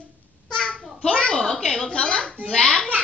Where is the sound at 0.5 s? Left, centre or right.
Centre.